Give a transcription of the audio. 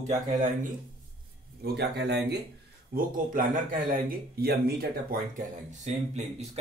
क्या कहलाएंगी, वो क्या कहलाएंगे, वो कोप्लानर कहलाएंगे या meet at a point कहलाएंगे। सेम प्लेन, इसका।